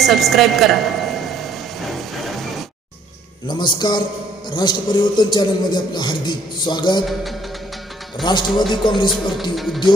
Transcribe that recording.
Subscribe करा. नमस्कार, राष्ट्र परिवर्तन चॅनलमध्ये आपलं हार्दिक स्वागत. राष्ट्रवादी काँग्रेस पार्टी उद्योग.